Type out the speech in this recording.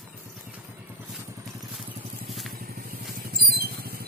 (no speech)